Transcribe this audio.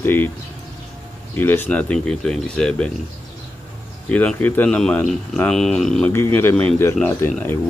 8, i-less natin kay 27. Kitang-kita naman ng magiging remainder natin ay